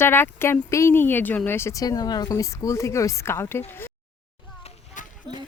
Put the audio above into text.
তারা ক্যাম্পেইনিং এর জন্য এসেছে নানা রকম স্কুল থেকে ও স্কাউটের।